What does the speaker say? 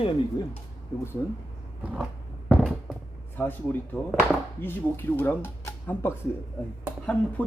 염이고요. 이것은 45리터 25kg 한 박스, 아니, 한 포.